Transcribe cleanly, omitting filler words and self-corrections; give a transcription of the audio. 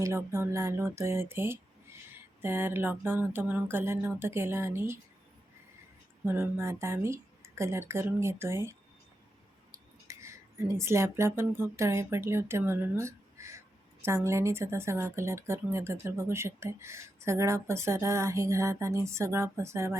लॉकडाऊनला आलो होतो इथे, तर लॉकडाऊन होतं म्हणून कलर नव्हतं केलं आणि म्हणून मग आता आम्ही कलर करून घेतो आहे. आणि स्लॅबला पण खूप तळे पडले होते म्हणून मग चांगल्यानेच आता सगळा कलर करून घेतो. तर बघू शकताय, सगळा पसारा आहे घरात आणि सगळा पसारा.